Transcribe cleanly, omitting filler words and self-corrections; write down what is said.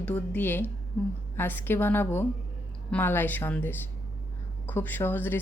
দুধ দিয়ে আজকে বানাবো মালাই সন্দেশ। খুব সহজ।